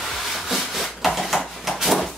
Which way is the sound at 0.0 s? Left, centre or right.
Centre.